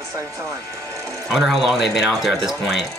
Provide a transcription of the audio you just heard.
I wonder how long they've been out there at this point.